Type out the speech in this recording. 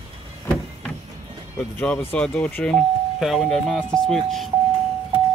With the driver's side door trim, power window master switch.